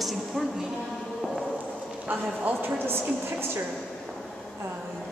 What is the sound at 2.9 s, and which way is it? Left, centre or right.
Speech, right.